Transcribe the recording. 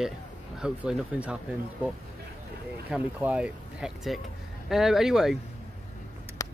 Hopefully nothing's happened, but it can be quite hectic. Anyway.